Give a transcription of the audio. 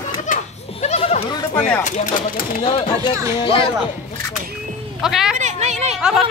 Nurul depan ya. Yang nggak pakai sendal hati-hati ya. Oke. Naik, naik.